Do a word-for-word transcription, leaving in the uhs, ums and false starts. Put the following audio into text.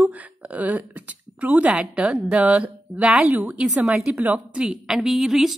Uh, prove that uh, the value is a multiple of three, and we reach.